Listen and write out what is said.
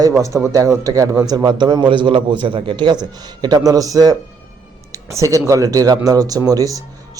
বস্তাপতি 1000 টাকা অ্যাডভান্সের মাধ্যমে মরিচগুলো পৌঁছে থাকে, ঠিক আছে। এটা আপনার হচ্ছে সেকেন্ড কোয়ালিটির আপনার হচ্ছে মরিচ।